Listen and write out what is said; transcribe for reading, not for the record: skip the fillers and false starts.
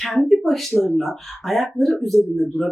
Kendi başlarına ayakları üzerinde.